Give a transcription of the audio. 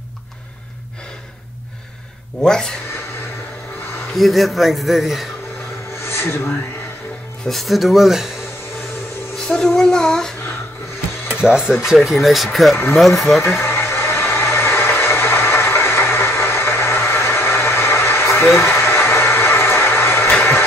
What? You did things, did you? So do I. So I said Cherokee Nation cut the motherfucker. Still.